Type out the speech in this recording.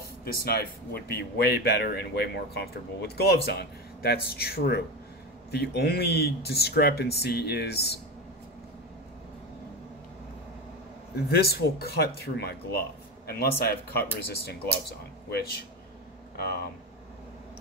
This knife would be way better and way more comfortable with gloves on. That's true. The only discrepancy is this will cut through my glove, unless I have cut-resistant gloves on, which